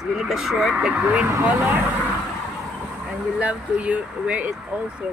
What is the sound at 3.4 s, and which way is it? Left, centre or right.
Speech, centre.